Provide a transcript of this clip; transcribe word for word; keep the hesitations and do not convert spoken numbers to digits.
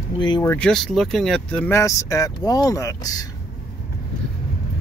We were just looking at the mess at Walnut.